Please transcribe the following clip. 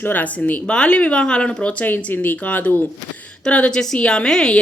రాసింది. బాల్య వివాహాలను ప్రోత్సహించింది కాదు. తర్వాత వచ్చేసి ఆమె